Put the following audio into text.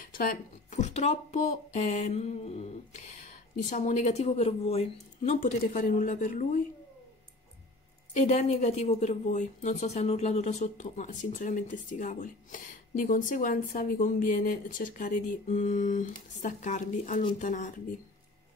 Cioè, purtroppo è, diciamo, negativo per voi. Non potete fare nulla per lui ed è negativo per voi. Non so se hanno urlato da sotto, ma sinceramente sti cavoli. Di conseguenza vi conviene cercare di staccarvi, allontanarvi.